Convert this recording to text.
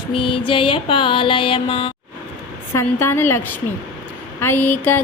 జయ పాలయ మాం. సంతాన లక్ష్మి. ఐక.